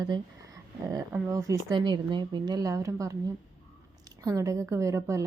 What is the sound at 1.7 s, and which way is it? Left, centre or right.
A woman's voice, right.